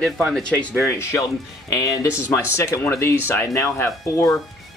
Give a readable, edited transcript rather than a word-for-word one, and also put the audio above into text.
Did find the Chase variant Shelton, and this is my second one of these. I now have 4.